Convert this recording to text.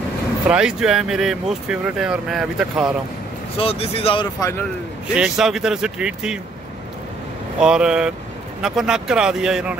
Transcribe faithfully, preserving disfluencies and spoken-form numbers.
Fries जो है मेरे मोस्ट फेवरेट हैं और मैं अभी तक खा रहा हूँ। So this is our final. Sheikh साहब की तरफ से ट्रीट थी और नको नक करा दिया इन्होंने।